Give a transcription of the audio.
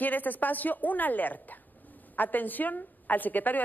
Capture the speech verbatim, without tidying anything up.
En este espacio, una alerta. Atención al secretario.